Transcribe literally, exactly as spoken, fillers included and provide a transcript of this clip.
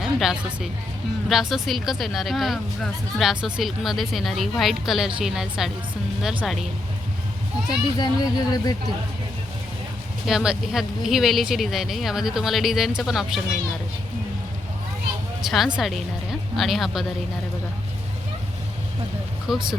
ब्रासो silk. ब्रासो सिल्कच येणार आहे काय? ब्रासो. ब्रासो सिल्कमध्येच येणार आहे. व्हाईट कलरची येणार साडी, सुंदर साडी आहे. ह्याच्या डिझाईन वेगवेगळे भेटतील. यामध्ये ह्यात ही वेलीची डिझाईन आहे. यामध्ये तुम्हाला डिझाईनचे पण ऑप्शन मिळणार आहे. छान साडी येणार आहे हं. आणि हा पदर येणार आहे बघा. पदर. खूप सुंदर.